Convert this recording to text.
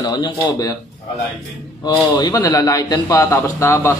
Ano, yung cover. Nakalighten. Oo, oh, iba nalalighten pa, tapos tabas.